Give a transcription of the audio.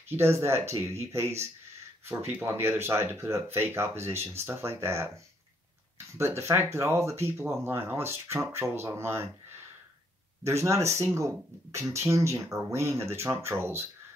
He does that too. He pays for people on the other side to put up fake opposition, stuff like that. But the fact that all the people online, all the Trump trolls online, there's not a single contingent or wing of the Trump trolls.